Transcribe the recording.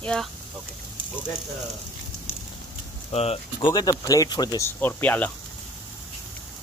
Yeah. Okay. Go get the plate for this or pyala.